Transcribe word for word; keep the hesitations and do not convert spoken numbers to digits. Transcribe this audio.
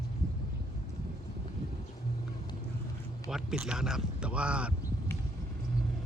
วัดปิดแล้วนะครับ แต่ว่า